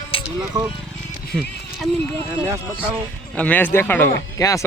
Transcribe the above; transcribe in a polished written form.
લખો. મેચ બતાવો. આ મેચ દેખાડો ભાઈ, ક્યાં?